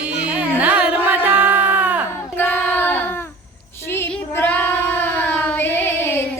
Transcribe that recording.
Narmada. Kshipra.